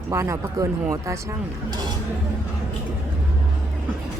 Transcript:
บ้านเฮาพะเกินหอตาชั่ง